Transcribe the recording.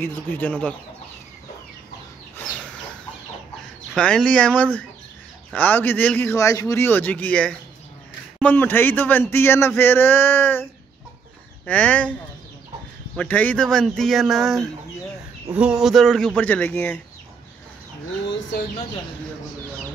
तो कुछ दिनों तक। फाइनली अहमद, आपकी दिल की ख्वाहिश पूरी हो चुकी है। अहमद, मिठाई तो बनती है ना फिर, हैं? मिठाई तो बनती है ना। वो उधर उड़ के ऊपर चले गए हैं। वो उस साइड ना जाने दिया।